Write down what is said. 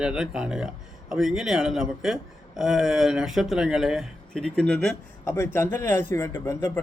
കാണുക. അപ്പോൾ ഇങ്ങനെയാണ് നമുക്ക് നക്ഷത്രങ്ങളെ തിരിക്കുന്നത്. അപ്പോൾ ചന്ദ്രരാശിയുമായിട്ട് ബന്ധപ്പെട്ട.